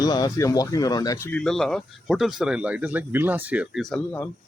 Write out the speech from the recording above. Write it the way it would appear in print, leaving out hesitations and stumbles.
ಎಲ್ಲ, see, I'm walking around. Actually ಇಲ್ಲೆಲ್ಲ hotels ಥರ ಇಲ್ಲ, it is like villas here. It's ಎಲ್ಲ.